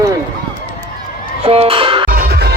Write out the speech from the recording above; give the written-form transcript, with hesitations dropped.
So.